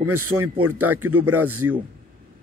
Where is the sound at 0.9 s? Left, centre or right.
Right.